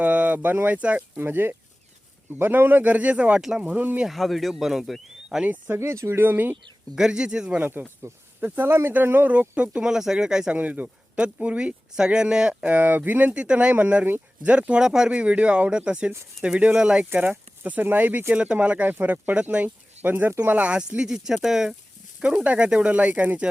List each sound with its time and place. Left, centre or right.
0.0 s speech: right
1.2 s speech: right
4.0 s speech: centre
5.4 s speech: right
6.9 s speech: centre
7.6 s speech: right; by 10.6 s centre
10.6 s speech: centre
12.7 s speech: right
17.1 s speech: right
18.3 s speech: centre